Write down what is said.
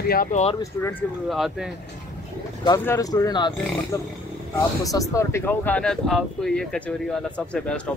यहाँ पे और भी स्टूडेंट्स आते हैं, काफ़ी सारे स्टूडेंट आते हैं। मतलब आपको सस्ता और टिकाऊ खाना है तो आपको ये कचौरी वाला सबसे बेस्ट।